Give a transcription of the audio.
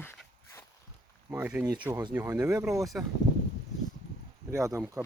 Майже нічого з нього не вибралося. Рядом.